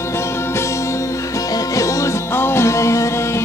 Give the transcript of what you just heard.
And it was only an